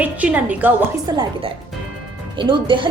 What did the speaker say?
ಹೆಚ್ಚಿನ ನಿಗಾ ವಹಿಸಲಾಗಿದೆ. ಇನ್ನು ದೆಹಲಿ.